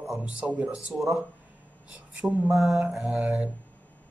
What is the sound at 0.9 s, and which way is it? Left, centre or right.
Mantra, centre.